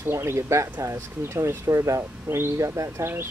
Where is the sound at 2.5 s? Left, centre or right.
Right.